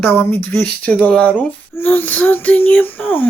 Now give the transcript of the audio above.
Dała mi 200 dolarów. No co ty nie powiesz?